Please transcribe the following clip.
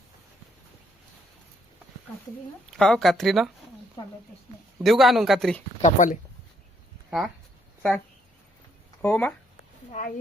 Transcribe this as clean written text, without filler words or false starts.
कात्री ना? हो, कात्री ना. चालतच नाही. देऊ का आणून कात्री कापाले? हा, सांग. हो मा. नाही.